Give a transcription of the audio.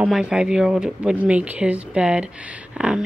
My 5-year-old would make his bed.